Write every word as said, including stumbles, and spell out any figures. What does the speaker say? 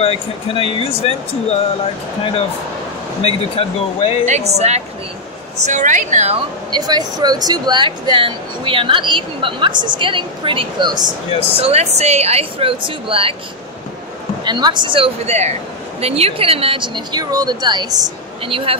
I can, can I use them to uh, like kind of make the cat go away? Exactly. So right now, if I throw two black, then we are not even, but Max is getting pretty close. Yes. So let's say I throw two black, and Max is over there. Then you can imagine if you roll the dice and you have